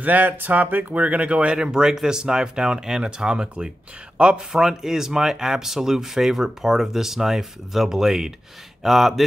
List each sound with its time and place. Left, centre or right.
0.0 s speech: right; by 9.2 s centre